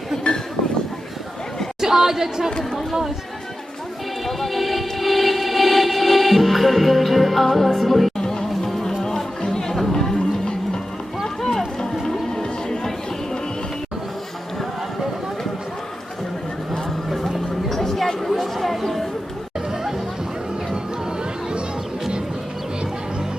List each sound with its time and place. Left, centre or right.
1.8 s speech: centre
4.3 s music: centre
8.2 s music: left
8.6 s music: centre
9.7 s chatter: centre
11.3 s a sound: centre
12.3 s a sound: left
17.1 s music: centre
18.2 s chatter: centre